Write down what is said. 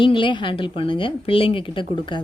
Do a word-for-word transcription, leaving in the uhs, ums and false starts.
நீங்களே ஹேண்டில் பண்ணுங்கள், பிள்ளைங்க கிட்ட கொடுக்காத.